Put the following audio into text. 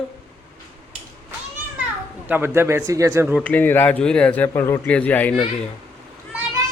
તો આ બધા બેસી ગયા છે અને રોટલીની રાહ જોઈ રહ્યા છે, પણ રોટલી હજી આવી નથી.